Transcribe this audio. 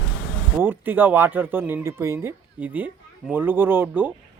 పూర్తిగా వాటర్తో నిండిపోయింది. ఇది ములుగు రోడ్డు.